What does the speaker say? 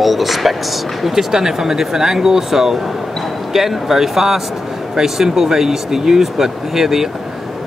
All the specs. We've just done it from a different angle, so again, very fast, very simple, very easy to use, but here the